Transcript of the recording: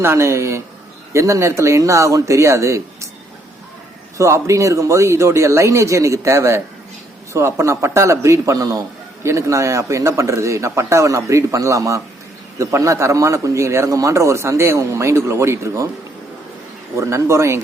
நான் எந்த நேரத்தில் என்ன ஆகும்னு தெரியாது. ஸோ அப்படின்னு இருக்கும்போது இதோடைய லைனேஜ் எனக்கு தேவை. ஸோ அப்போ நான் பட்டால ப்ரீட் பண்ணணும். எனக்கு நான் அப்போ என்ன பண்ணுறது? நான் பட்டாவை நான் ப்ரீட் பண்ணலாமா? இது பண்ணால் தரமான குஞ்சுகள் இறங்குமான்ற ஒரு சந்தேகம் உங்கள் மைண்டுக்குள்ளே ஓடிட்டு இருக்கும். ஒரு நண்பரும் என்